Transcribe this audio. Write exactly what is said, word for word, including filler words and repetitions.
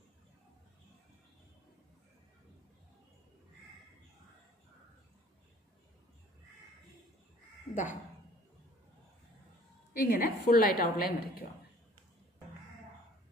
ഇതാ ഇങ്ങനെ ഫുള്ളായിട്ട് ഔട്ട്ലൈൻ വരയ്ക്കുക.